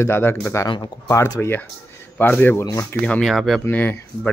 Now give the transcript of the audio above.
दादा बता रहा हूँ आपको, पार्थ भैया बोलूँगा क्योंकि हम यहाँ पे अपने बड़े।